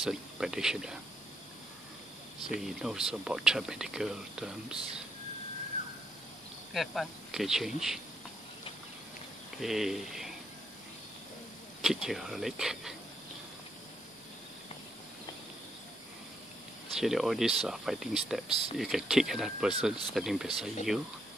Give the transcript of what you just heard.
Practitioner. So he knows about medical terms. Okay, fine. Okay, change. Okay. Kick your leg. See, all these are fighting steps. You can kick another person standing beside you.